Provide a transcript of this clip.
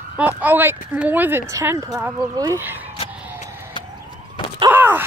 Oh, like more than 10 probably. Ah!